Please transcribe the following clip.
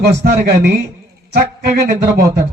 వస్తారు కానీ చక్కగా నిద్రపోతారు.